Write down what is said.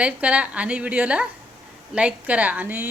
करा आणि व्हिडिओला लाईक करा आणि.